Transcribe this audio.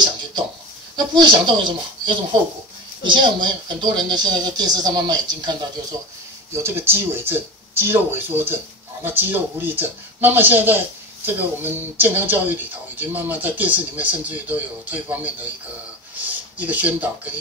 想去动，那不会想动有什么后果？你现在我们很多人呢，现在在电视上慢慢已经看到，就是说有这个肌萎症、肌肉萎缩症啊，那肌肉无力症，慢慢现在在这个我们健康教育里头，已经慢慢在电视里面，甚至于都有这方面的一个宣导跟。